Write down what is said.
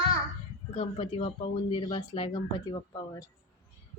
गणपती बाप्पा, उंदीर बसलाय गणपती बाप्पावर.